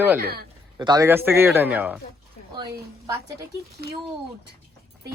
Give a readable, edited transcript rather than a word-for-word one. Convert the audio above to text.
পারলি তো? তাদের কাছ থেকেই ওটা নেওয়া। ওই বাচ্চাটা কি কিউট।